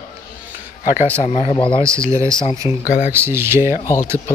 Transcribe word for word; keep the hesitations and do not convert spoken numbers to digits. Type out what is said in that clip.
Arkadaşlar merhabalar, sizlere Samsung Galaxy J altı.